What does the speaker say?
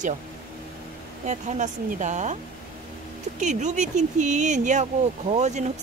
네, 닮았습니다. 특히 루비 틴틴 얘하고 거진.